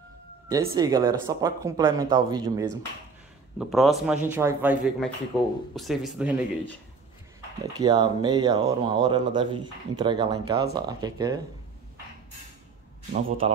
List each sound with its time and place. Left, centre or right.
0.5 s speech: centre
3.5 s speech: centre
7.7 s speech: centre
13.4 s a man's voice: centre